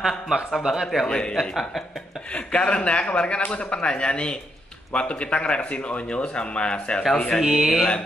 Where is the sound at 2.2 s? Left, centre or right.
Left.